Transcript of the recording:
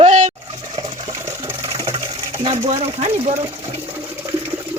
Na buarao khani buarao.